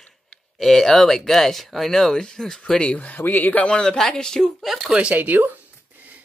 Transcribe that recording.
And, oh my gosh, I know, it looks pretty. You got one of the package too? Of course I do.